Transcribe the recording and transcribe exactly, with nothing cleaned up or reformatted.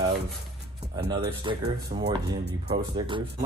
Have another sticker, some more G M G Pro stickers.